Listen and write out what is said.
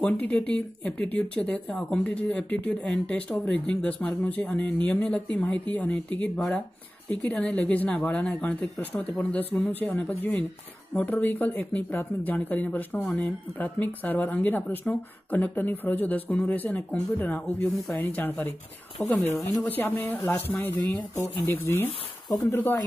Quantitative aptitude છે તે quantitative aptitude and test of reasoning 10 માર્કનું છે અને નિયમને લગતી માહિતી અને ટિકિટ ભાડા, ટિકિટ અને લગેજના ભાડાના ગાણિતિક પ્રશ્નો, તે પણ 10 ગુણનું છે. અને પછી જોઈએ મોટર વ્હીકલ એક્ટની પ્રાથમિક જાણકારીના પ્રશ્નો અને પ્રાથમિક સારવાર અંગેના પ્રશ્નો, કંડક્ટરની ફરજો 10 ગુણનું રહેશે અને કોમ્પ્યુટરના ઉપયોગની પાયાની જાણકારી. ઓકે મિત્રો, એનું પછી આપણે લાસ્ટમાં એ જોઈએ તો ઇન્ડેક્સ જોઈએ. ઓકે મિત્રો, તો આ.